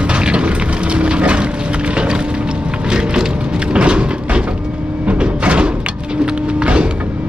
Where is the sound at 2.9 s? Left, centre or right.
Right.